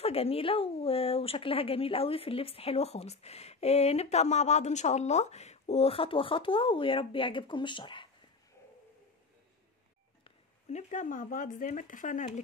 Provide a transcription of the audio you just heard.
جميلة وشكلها جميل قوي في اللبس، حلوة خالص. نبدأ مع بعض ان شاء الله وخطوة خطوة، ويا رب يعجبكم الشرح. ونبدأ مع بعض زي ما اتفقنا قبل.